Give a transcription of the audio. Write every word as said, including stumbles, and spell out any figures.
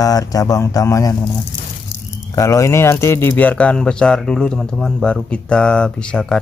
Cabang utamanya teman-teman. Kalau ini nanti dibiarkan besar dulu teman-teman, baru kita bisa cut.